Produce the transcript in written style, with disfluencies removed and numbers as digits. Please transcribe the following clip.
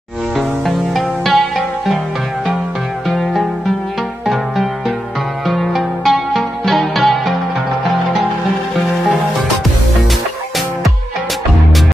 (no speech)